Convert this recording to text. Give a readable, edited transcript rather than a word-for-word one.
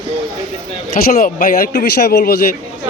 আসলে ভাই আরেকটু বিষয় বলবো যে।